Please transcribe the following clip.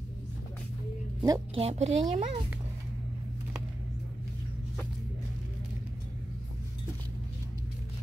Nope, can't put it in your mouth.